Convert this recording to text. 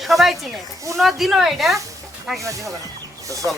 সবাই চিনে, কোনোদিনও এটা ফাঁকিবাজি হবে না। তো চল।